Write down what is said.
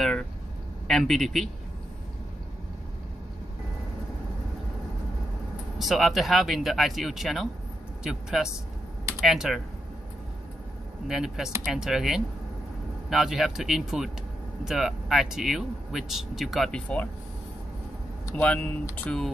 MBDP. So after having the ITU channel, you press enter, then you press enter again. Now you have to input the ITU which you got before, 1 2